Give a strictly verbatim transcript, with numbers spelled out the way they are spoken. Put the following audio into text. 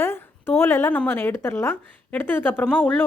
தோலெல்லாம் நம்ம எடுத்துடலாம். எடுத்ததுக்கப்புறமா உள்ள.